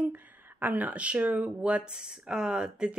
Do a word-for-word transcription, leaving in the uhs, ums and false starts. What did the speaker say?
I'm not sure what's uh, the